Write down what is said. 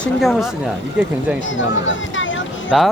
신경을 쓰냐, 이게 굉장히 중요합니다.